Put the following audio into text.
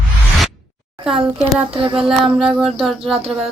কালকে রাত্রেবেলা আমরা ঘর রাত্রেবেলা।